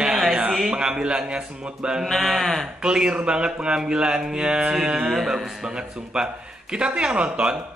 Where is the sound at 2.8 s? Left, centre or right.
Centre.